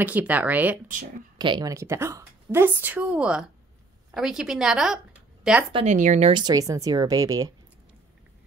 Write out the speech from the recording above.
Keep that, right? Sure. Okay, you want to keep that. This too. Are we keeping that up? That's been in your nursery since you were a baby.